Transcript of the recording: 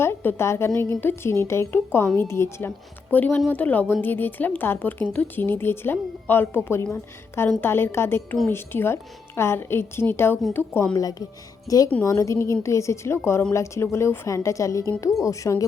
তো তার কারণে কিন্তু চিনিটা একটু কমই দিয়েছিলাম। পরিমাণ মতো লবণ দিয়ে দিয়েছিলাম, তারপর কিন্তু চিনি দিয়েছিলাম অল্প পরিমাণ, কারণ তালের কাদ একটু মিষ্টি হয় আর এই চিনিটাও কিন্তু কম লাগে। যাই হোক, ননদিনী কিন্তু এসেছিলো, গরম লাগছিলো বলে ও ফ্যানটা চালিয়ে কিন্তু ওর সঙ্গে।